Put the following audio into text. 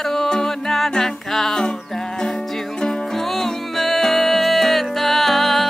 Carona na cauda de um cometa.